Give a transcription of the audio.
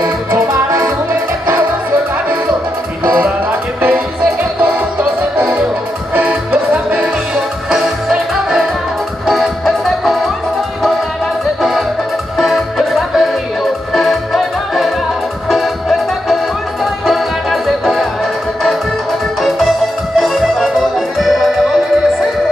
Mar Azul el que acabó se organizó y toda la gente dice que el conjunto se perdió. No está perdido, no hay novedad, está compuesto y con ganas de tocar. No está perdido, no hay novedad, está compuesto y con ganas de tocar. Para toda la gente bailadora del centro.